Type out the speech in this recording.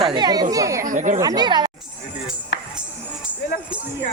దగ్గరకు.